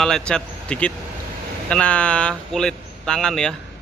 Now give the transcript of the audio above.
Lecet dikit, kena kulit tangan ya.